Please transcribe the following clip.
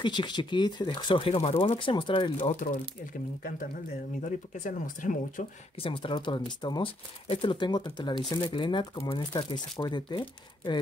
Chiquit de Sohiro Maruo. No quise mostrar el otro, el que me encanta, ¿no? El de Midori, porque ya lo mostré mucho. Quise mostrar otro de mis tomos. Este lo tengo tanto en la edición de Glenat como en esta que sacó EDT.